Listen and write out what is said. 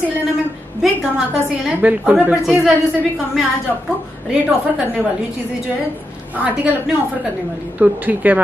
Cell है ना ma'am, big धमाका सेल है। और मैं परचेज वैल्यू से भी कम में आज आपको रेट ऑफर करने वाली हूँ, चीजें जो है आर्टिकल अपने ऑफर करने वाली हूँ। तो ठीक है।